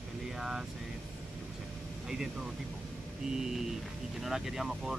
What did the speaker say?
Peleas, yo qué sé, hay de todo tipo. Y que no la quería a lo mejor.